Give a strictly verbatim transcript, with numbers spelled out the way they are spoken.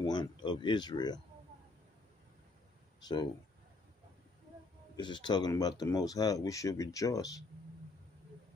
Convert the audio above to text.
One of Israel. So this is talking about the Most High. We should rejoice.